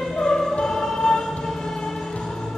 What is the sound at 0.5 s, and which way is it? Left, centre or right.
Choir, centre.